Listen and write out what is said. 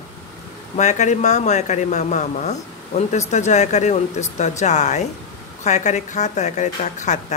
ময়াকারে মা, ময়াকারে মা, মামা, অন্তস্থ জয়াকারে অন্তস্থ যায়, ক্ষয়াকারে খা, তয়াকারে তা, খাতা।